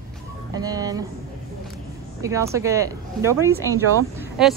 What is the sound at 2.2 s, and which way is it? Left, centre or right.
Speech, centre.